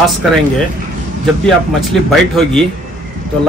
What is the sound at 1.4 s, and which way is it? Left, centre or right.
A man's voice, centre.